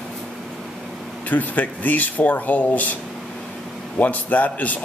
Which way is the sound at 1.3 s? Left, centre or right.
Left.